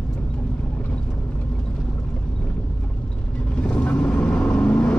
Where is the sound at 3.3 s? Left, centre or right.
Left.